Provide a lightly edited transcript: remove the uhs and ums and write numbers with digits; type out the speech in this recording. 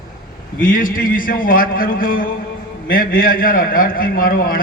VST વિશે હું વાત કરું તો મેં 2018થી મારો.